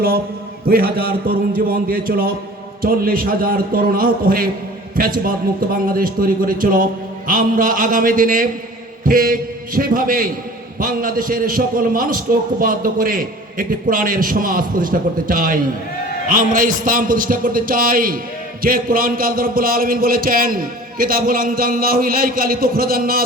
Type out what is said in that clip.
2000 তরুণ জীবন দিয়েছিল, 40,000 তরুণ আহত হয়ে ফ্যাসিবাদ মুক্ত বাংলাদেশ তৈরি করেছিল। আমরা আগামী দিনে ঠিক সেভাবেই বাংলাদেশের সকল মানুষকে ঐক্যবদ্ধ করে একটি কোরআনের সমাজ প্রতিষ্ঠা করতে চাই। আমরা ইসলাম প্রতিষ্ঠা করতে চাই। যে কোরআনকে আল্লাহ রাব্বুল আলামিন বলেছেন, কিতাবুল আনজালনাহু ইলাইকা লিতুখরিজান নাস।